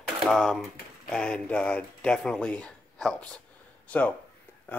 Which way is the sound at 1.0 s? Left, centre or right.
Centre.